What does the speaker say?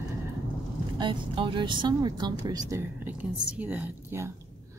Oh, there's some recumbers there. I can see that, yeah.